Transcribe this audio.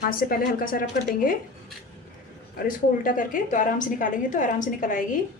हाथ से पहले हल्का सा रब कर देंगे और इसको उल्टा करके तो आराम से निकालेंगे तो आराम से निकल आएगी।